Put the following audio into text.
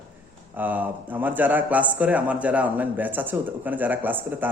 আমার যারা ক্লাস করে, আমার যারা অনলাইন ব্যাচ আছে, ওখানে যারা ক্লাস করে।